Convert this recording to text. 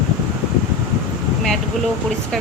ম্যাটগুলো পরিষ্কার।